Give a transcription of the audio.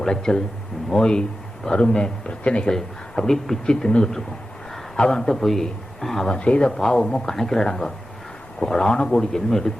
உளைச்சல், நோய், வறுமை, பிரச்சனைகள் அப்படி பிச்சு தின்னுக்கிட்டு இருக்கும். அவன்கிட்ட போய் அவன் செய்த பாவமும் கணக்கில் அடங்கும். கோடான கோடி ஜென்மம் எடுத்து.